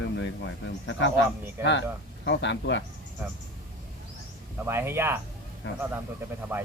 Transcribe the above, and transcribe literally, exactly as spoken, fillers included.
พิ่มเลยถวายเพิ่ม ถ้าเข้าสาม เอาอ้อมนี่ก็ได้ ถ้า ก็ เข้าสามตัว ครับ ถวายให้ย่า ครับ แล้วก็ตามตัวจะไปถวาย